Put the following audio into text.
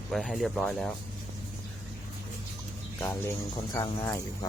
ไว้ให้เรียบร้อยแล้ว การเล็งค่อนข้างง่ายอยู่ครับ